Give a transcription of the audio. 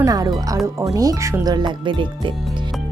আরও আরও অনেক সুন্দর লাগবে দেখতে।